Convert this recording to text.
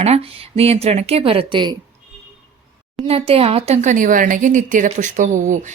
ನಿಯಂತ್ರಣಕ್ಕೆ ಬರುತ್ತೆ. ಖಿನ್ನತೆ, ಆತಂಕ ನಿವಾರಣೆಗೆ ನಿತ್ಯದ ಪುಷ್ಪ ಹೂವು.